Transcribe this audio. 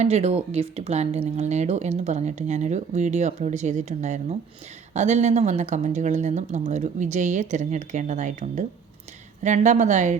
ഇടൂ, gift plant നിങ്ങൾ നേടൂ എന്ന് പറഞ്ഞിട്ട് ഞാനൊരു വീഡിയോ അപ്ലോഡ് ചെയ്തിട്ടുണ്ടായിരുന്നു. അതിൽ നിന്നും വന്ന കമൻറ്റുകളിൽ നിന്നും നമ്മളൊരു വിജയിയെ തിരഞ്ഞെടുക്കേണ്ടതായിട്ടുണ്ട്. രണ്ടാമതായി.